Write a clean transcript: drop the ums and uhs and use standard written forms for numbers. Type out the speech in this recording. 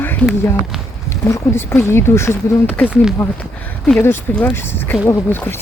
І я, може, кудись поїду, щось буду вам таке знімати. Ну, я дуже сподіваюся, що все-таки влоги будуть круті.